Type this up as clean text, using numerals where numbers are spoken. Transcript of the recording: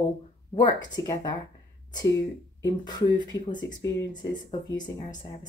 Work together to improve people's experiences of using our service.